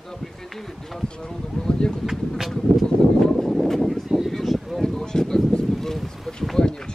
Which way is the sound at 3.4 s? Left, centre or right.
Centre.